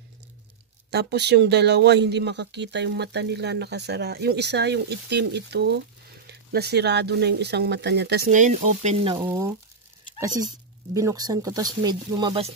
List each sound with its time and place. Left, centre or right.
0.8 s speech: right
9.2 s speech: centre
10.9 s speech: centre